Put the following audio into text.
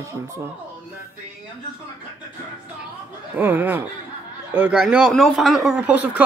Oh, nothing. I'm just gonna cut the crust off. Oh no. Oh god, no, no violent or repulsive.